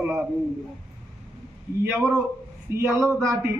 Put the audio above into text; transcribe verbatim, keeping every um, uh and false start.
ఎవరు ఈ ఎల్లలు దాటి.